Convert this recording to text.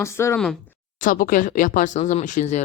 Zor ama çabuk yaparsanız ama işinize yarar.